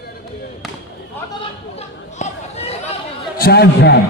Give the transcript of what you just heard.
4 run.